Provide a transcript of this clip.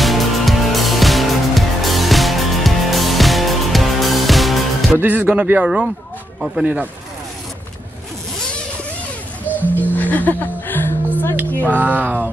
So this is gonna be our room. Open it up. So cute. Wow.